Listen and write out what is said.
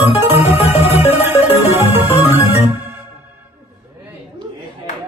(no speech)